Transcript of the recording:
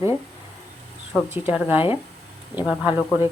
সবজিটার গায়ে। এবার ভালো করে।